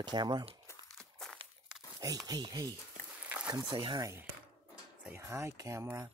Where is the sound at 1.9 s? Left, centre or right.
Right.